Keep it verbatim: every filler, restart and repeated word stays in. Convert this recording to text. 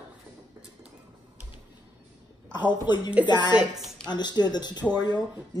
Hopefully you It's guys understood the tutorial.